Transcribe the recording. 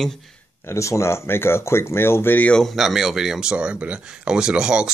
I just want to make a quick mail video. Not mail video, I'm sorry, but I went to the Hawks.